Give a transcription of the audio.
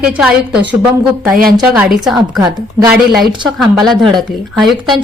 आयुक्त शुभम गुप्ता यांच्या गाडीचा अपघात, गाडी लाईटच्या खांबाला धडकली. आयुक्तांच्या.